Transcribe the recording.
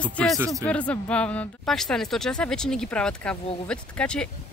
Тя е супер забавна. Пак ще стане 100 часа, вече не ги правя така влоговете, така че.